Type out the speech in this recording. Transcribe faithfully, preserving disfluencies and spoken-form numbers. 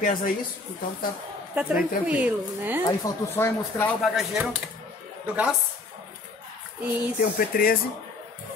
Pesa isso, então tá, Tá tranquilo, tranquilo, né? Aí faltou só eu mostrar o bagageiro do gás. Isso. Tem um P treze.